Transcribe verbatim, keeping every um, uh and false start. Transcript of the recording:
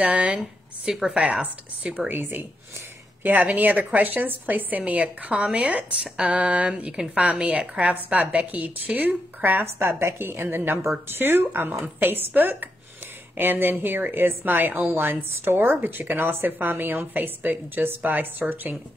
Done super fast, super easy. If you have any other questions, please send me a comment. Um, you can find me at Crafts by Becky two, Crafts by Becky and the number two. I'm on Facebook. And then here is my online store, but you can also find me on Facebook just by searching.